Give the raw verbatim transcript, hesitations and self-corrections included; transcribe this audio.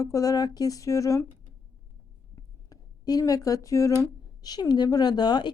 Olarak kesiyorum. İlmek atıyorum. Şimdi burada.